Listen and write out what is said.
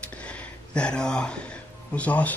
That was awesome.